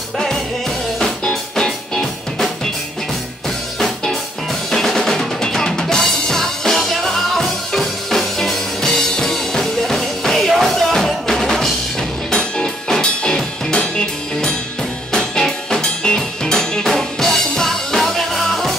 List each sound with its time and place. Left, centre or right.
0.9 s music: centre
3.8 s music: centre
4.6 s drum: centre
10.5 s music: centre
12.3 s music: centre